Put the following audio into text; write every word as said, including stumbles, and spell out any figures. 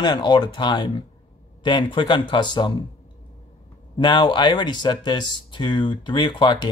On all the time, then click on custom. Now I already set this to three o'clock A